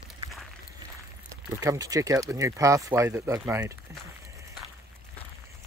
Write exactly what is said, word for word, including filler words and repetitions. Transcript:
We've come to check out the new pathway that they've made.